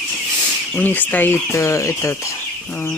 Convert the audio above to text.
У них стоит этот.